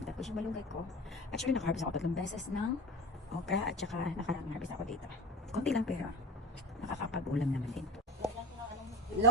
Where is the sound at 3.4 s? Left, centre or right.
Centre.